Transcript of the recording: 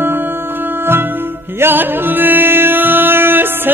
Yanıyor.